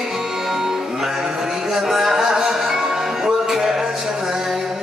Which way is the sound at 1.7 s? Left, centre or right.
Centre.